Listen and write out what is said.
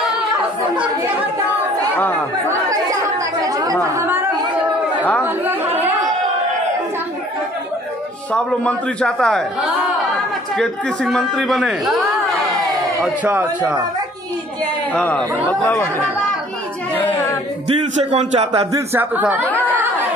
हाँ हाँ, सब लोग मंत्री चाहता है केतकी सिंह मंत्री बने। अच्छा अच्छा, हाँ, मतलब दिल से कौन चाहता है? दिल से आप उठा।